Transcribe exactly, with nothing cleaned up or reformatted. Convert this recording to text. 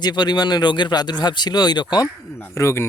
যে পরিমাণে রোগের প্রাদুর্ভাব ছিল ওই রকম না না। রোগ নেই।